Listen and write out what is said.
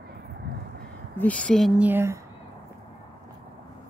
Весенние.